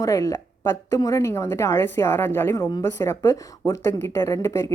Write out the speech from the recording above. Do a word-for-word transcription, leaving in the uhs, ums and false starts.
முறை இல்லை, பத்து முறை நீங்கள் வந்துட்டு அலசி ஆராய்ஞ்சாலும் ரொம்ப சிறப்பு. ஒருத்தங்கிட்ட ரெண்டு பேர்கிட்ட.